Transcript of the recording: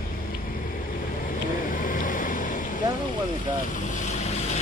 Ya no voy a manejar.